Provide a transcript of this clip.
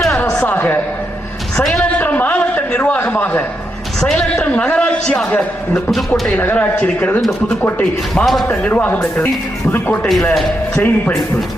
அரசாக, செயலற்ற மாவட்ட நிர்வாகமாக, செயலற்ற நகராட்சியாக இந்த புதுக்கோட்டை நகராட்சி இருக்கிறது. இந்த புதுக்கோட்டை மாவட்ட நிர்வாகம் இருக்கிறது. புதுக்கோட்டையில செயின் பறிப்பு.